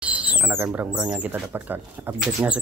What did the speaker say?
Anakan berang-berang yang kita dapatkan. Update-nya.